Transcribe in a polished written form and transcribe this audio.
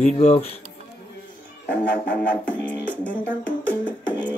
Beatbox.